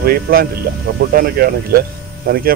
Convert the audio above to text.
Replant ഇല്ല. റംബുട്ടാനൊക്കെ ആണെങ്കിൽ നനയ്ക്കാൻ.